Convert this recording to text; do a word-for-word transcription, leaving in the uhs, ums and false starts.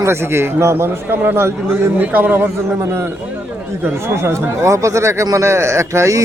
কামড়াইছে কি? না, মানুষ কামড়া নাই, কিন্তু এমনি কামড়াবার জন্য মানে কি করে শোষায় ফেলে। ও বাজারে এক মানে একটা ই।